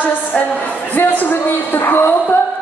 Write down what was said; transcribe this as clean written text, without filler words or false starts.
En veel souvenirs te kopen.